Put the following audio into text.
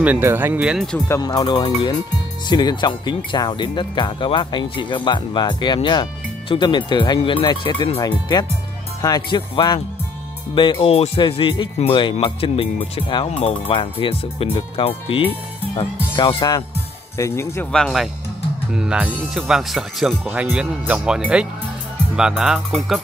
Điện tử Hanh Nguyễn, trung tâm audio Hanh Nguyễn xin được trân trọng kính chào đến tất cả các bác, anh chị, các bạn và các em nhé. Trung tâm điện tử Hanh Nguyễn này sẽ tiến hành test hai chiếc vang BOCG X10 mặc trên mình một chiếc áo màu vàng thể hiện sự quyền lực cao quý và cao sang. Thì những chiếc vang này là những chiếc vang sở trường của Hanh Nguyễn dòng họ nhà X và đã cung cấp.